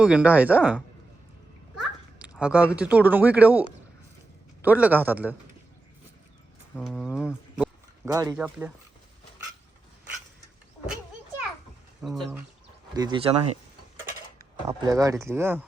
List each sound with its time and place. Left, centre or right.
0.0 s speech: centre
4.6 s speech: centre
6.7 s a sound: centre
8.4 s speech: centre
12.0 s speech: centre
12.9 s speech: centre
14.7 s speech: centre